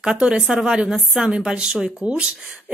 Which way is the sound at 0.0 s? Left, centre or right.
Centre.